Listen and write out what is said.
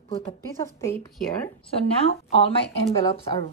Put a piece of tape here. So now all my envelopes are